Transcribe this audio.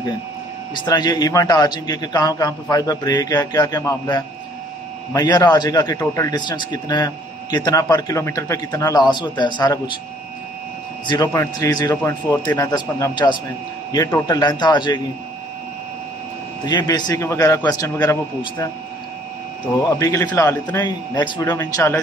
इस तरह ये इवेंट आ जाएंगे कि कहाँ कहाँ पे फाइबर ब्रेक है, क्या क्या मामला है। मेजर आ जाएगा कि टोटल डिस्टेंस कितना है, कितना पर किलोमीटर पे कितना लॉस होता है, सारा कुछ 0.3, 0.4, 13, 10, 15, 50 में ये टोटल लेंथ आ जाएगी। तो ये बेसिक वगैरह क्वेश्चन वगैरह वो पूछते हैं। तो अभी के लिए फ़िलहाल इतना ही, नेक्स्ट वीडियो में इंशाल्लाह।